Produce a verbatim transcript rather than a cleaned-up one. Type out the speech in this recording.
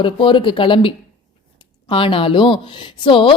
ஒரு போருக்கு கிளம்பி. ஆனாலும் ஸோ.